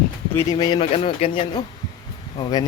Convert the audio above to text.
Pwede man yan mag ano, ganyan oh. Oh, ganyan.